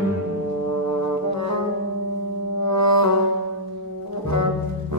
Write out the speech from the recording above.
(no speech)